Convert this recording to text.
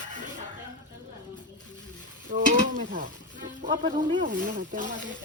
โอ้ แม่เฒ่า เอาไปถุงเดียว แม่เฒ่าแตงมา